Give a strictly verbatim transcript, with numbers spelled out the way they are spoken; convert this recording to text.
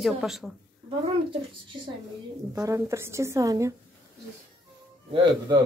Видео пошло. Барометр с часами. Барометр с часами. Это, да.